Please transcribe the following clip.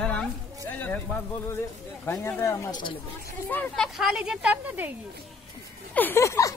हम एक बात बोल रहे, खाइए तो हमारे पहले। सर खा लीजिए तब ना देगी।